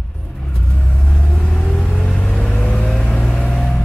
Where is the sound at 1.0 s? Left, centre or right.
Centre.